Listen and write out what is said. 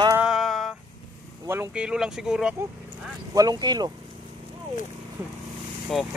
8 kilo lang siguro ako. 8 kilo. Oh.